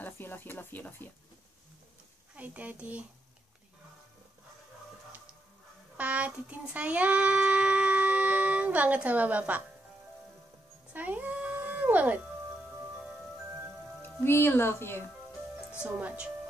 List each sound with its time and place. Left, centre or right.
0.0 s speech: left
2.3 s speech: right
5.9 s child singing: right
10.9 s a sound: right
14.0 s speech: left
15.9 s speech: right